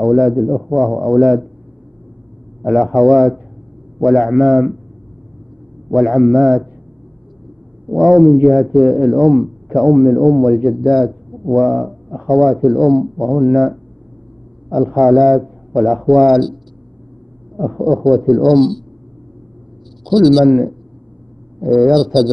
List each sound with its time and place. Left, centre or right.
0.0 s a man's voice: centre
2.6 s a man's voice: centre
5.9 s a man's voice: centre
7.9 s a man's voice: centre
15.0 s a man's voice: centre
17.6 s a man's voice: centre
20.1 s a man's voice: centre